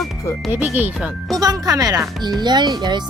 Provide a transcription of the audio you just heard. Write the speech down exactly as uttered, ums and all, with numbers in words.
내비게이션, 후방 카메라, 일 열 열선.